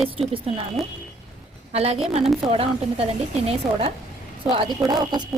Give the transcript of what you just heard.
చూపిస్తున్నాను. అలాగే మనం సోడా ఉంటుంది కదండి, తినే సోడా, సో అది కూడా ఒక స్పూన్.